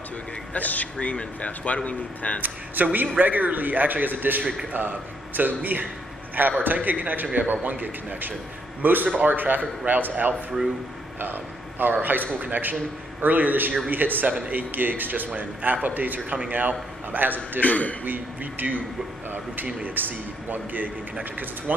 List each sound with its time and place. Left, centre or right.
0.5 s a man's voice: left
0.9 s speech: left
2.4 s a man's voice: right
11.8 s speech: right
17.6 s speech: left
18.0 s speech: right